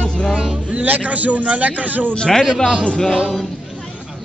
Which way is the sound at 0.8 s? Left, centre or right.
Right.